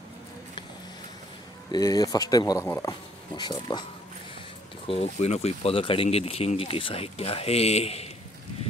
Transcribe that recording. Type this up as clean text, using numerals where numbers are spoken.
ये first time हो रहा हमारा माशाअल्लाह। देखो कोई ना कोई पौधा काटेंगे, दिखेंगे कैसा है क्या है।